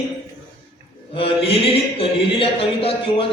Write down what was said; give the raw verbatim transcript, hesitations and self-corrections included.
लिहिलेली लिहिलेल्या कविता किंवा.